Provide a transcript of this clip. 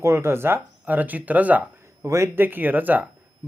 रजा, अर्जित रजा, वैद्यकीय रजा.